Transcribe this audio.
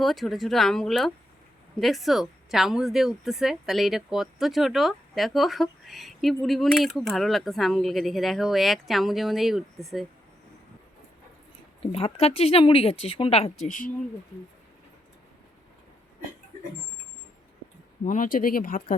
ছোট ছোট আমগুলো দেখছো, চামচ দিয়ে উঠতেছে। তাহলে এটা কত ছোট দেখো, কি পুরিপুনি, খুব ভালো লাগতেছে আমগুলোকে দেখে। দেখো এক চামচের মধ্যেই উঠতেছে। তুই ভাত খাচ্ছিস না মুড়ি খাচ্ছিস, কোনটা খাচ্ছিস? মনে হচ্ছে দেখে ভাত খাচ্ছিস।